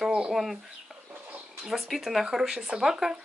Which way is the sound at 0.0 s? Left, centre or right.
Centre.